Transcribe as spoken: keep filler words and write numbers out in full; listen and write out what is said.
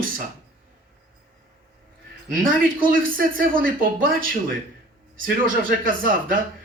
Навіть коли все це вони побачили, Сережа вже казав, да?